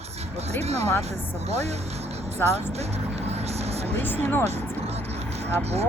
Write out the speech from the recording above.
Потрібно мати з собою завжди медичні ножиці або